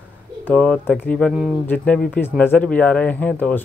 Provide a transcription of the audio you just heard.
तो तकरीबन जितने भी पीस नज़र भी आ रहे हैं तो उस।